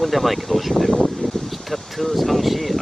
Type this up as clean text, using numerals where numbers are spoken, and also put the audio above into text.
군데만 이렇게 넣어주시면 되고, 스타트, 상시,